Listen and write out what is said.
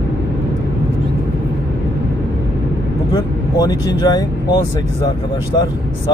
Bugün 12. ayın 18'i arkadaşlar.